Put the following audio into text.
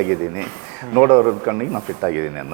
ಆಗಿದ್ದೀನಿ, ನೋಡೋರ ಕಣ್ಣಿಗೆ ನಾನು ಫಿಟ್ ಆಗಿದ್ದೀನಿ ಅನ್ನೋ.